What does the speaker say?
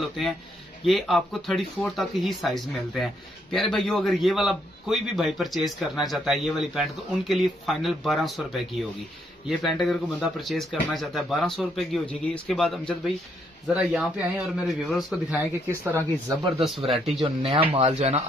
होते हैं, ये आपको 34 तक ही साइज मिलते हैं। प्यारे भाइयों, अगर ये वाला कोई भी भाई परचेज करना चाहता है ये वाली पैंट, तो उनके लिए फाइनल 1200 रुपए की होगी। ये पैंट अगर कोई बंदा परचेज करना चाहता है 1200 रुपए की हो जाएगी। इसके बाद अमजद भाई जरा यहाँ पे आए और मेरे व्यूअर्स को दिखाएं कि किस तरह की जबरदस्त वैरायटी जो नया माल जो है ना।